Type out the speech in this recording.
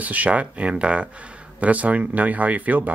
A shot and let us know how you feel about it.